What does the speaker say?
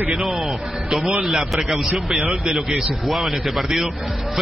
Que no tomó la precaución Peñarol de lo que se jugaba en este partido.